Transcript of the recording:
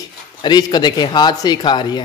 अरीज को देखे हाथ से ही खा रही है।